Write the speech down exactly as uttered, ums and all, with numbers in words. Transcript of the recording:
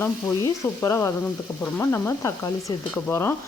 போய் சூப்பராக வதங்கினதுக்கப்புறமா நம்ம தக்காளி சேர்த்துக்க போகிறோம்.